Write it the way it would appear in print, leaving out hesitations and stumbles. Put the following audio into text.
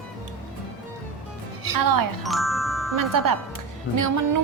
อร่อยค่ะ มันจะแบบเนื้อมันนุ่ม